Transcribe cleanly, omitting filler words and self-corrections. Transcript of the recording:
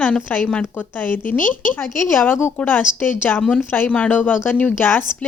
ನಾನು ಫ್ರೈ ಮಾಡ್ಕೋತಾ ಇದ್ದೀನಿ. ಹಾಗೆ ಯಾವಾಗೂ ಕೂಡ ಅಷ್ಟೇ, ಜಾಮೂನ್ ಫ್ರೈ ಮಾಡುವಾಗ ನೀವು ಗ್ಯಾಸ್ ಫ್ಲೇಮ್.